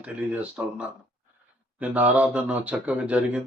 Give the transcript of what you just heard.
తెలియజేస్తా ఉన్నాను. నిన్న ఆరాధన చక్కగా జరిగింది.